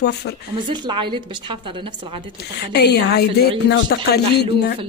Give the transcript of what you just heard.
توفر. وما زلت العائلات باش تحافظ على نفس العادات والتقاليد. اي، عاداتنا وتقاليدنا.